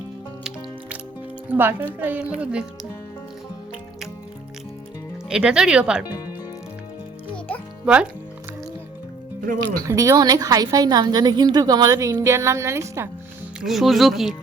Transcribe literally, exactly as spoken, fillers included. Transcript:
Butterfly এর মতো দেখতে। এটা তো রিও পারবে। বল। রিও অনেক হাইফাই নাম জানে, কিন্তু আমাদের ইন্ডিয়ান নাম জানিস না? সুজুকি।